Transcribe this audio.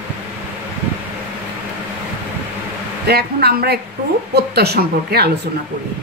তো এখন আমরা একটু প্রত্যয় সম্পর্কে আলোচনা করি।